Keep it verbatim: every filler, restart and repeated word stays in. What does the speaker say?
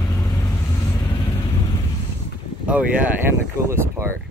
Oh yeah, and the coolest part.